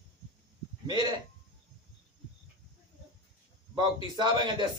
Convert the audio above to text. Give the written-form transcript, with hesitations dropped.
Mire, bautizaba en el desierto.